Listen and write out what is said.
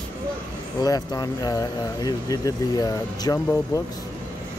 Left on, he did the jumbo books.